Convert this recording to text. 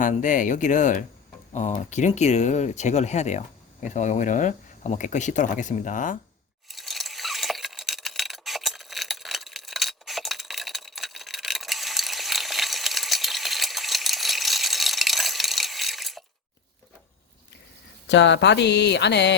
하는데 여기를 기름기를 제거를 해야 돼요. 그래서 여기를 한번 깨끗이 씻도록 하겠습니다. 자, 바디 안에.